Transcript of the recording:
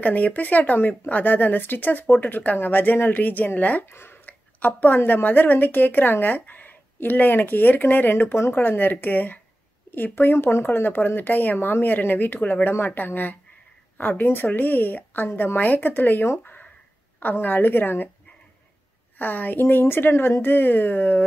அந்த எபிசியாட்டமி, அதாவது அந்த ஸ்டிச்சஸ் போட்டுட்ருக்காங்க வஜைனல் ரீஜனில். அப்போ அந்த மதர் வந்து கேட்குறாங்க, இல்லை எனக்கு ஏற்கனவே 2 பொன் குழந்தை இருக்குது, இப்போயும் பொன் குழந்தை பிறந்துட்டா என் மாமியார் என்னை வீட்டுக்குள்ளே விட மாட்டாங்க அப்படின்னு சொல்லி அந்த மயக்கத்துலேயும் அவங்க அழுகிறாங்க. இந்த இன்சிடெண்ட் வந்து